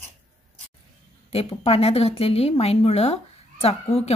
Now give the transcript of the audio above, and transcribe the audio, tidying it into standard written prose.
ते पाण्यात घातलेली माईनमुळं चाकू.